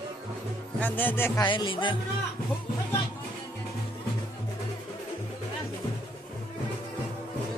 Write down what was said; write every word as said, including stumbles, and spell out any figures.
Kan de de khai li de.